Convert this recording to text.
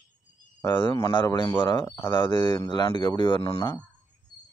அதாவது மன்னார்பாளையம் போகிற, அதாவது இந்த லேண்டுக்கு எப்படி வரணுன்னா.